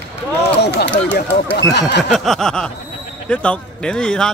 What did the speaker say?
Vô. Tiếp tục điểm gì Thanh?